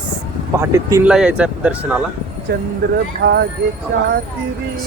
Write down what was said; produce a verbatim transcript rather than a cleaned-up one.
पहाटे तीनला यायचं आहे दर्शनाला. चंद्रभागेच्या तीरी.